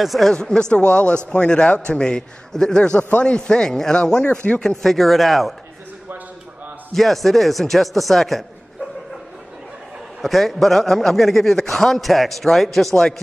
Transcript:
As Mr. Wallace pointed out to me, there's a funny thing, and I wonder if you can figure it out. Is this a question for us? Yes, it is, in just a second. Okay, but I'm going to give you the context, right? Just like